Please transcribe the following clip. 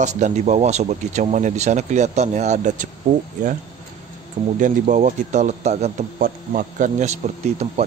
Dan di bawah Sobat Kicau Mania di sana kelihatan ya ada cepuk ya. Kemudian di bawah kita letakkan tempat makannya seperti tempat.